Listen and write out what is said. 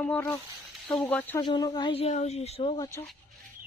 ଆମର ସବୁ ଗଛ ଯୋଉ ଲଗା ହେଇଛି, ହଉଛି ସୋ ଗଛ।